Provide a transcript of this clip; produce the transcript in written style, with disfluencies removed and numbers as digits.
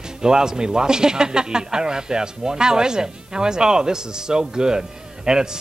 It allows me lots of time to eat. I don't have to ask one question. How is it? How is it? Oh, this is so good. And it's